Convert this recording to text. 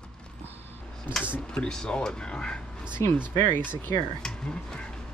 Seems to be pretty solid now. Seems very secure.